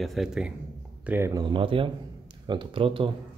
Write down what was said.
Διαθέτει τρία υπνοδωμάτια. Αυτό είναι το πρώτο.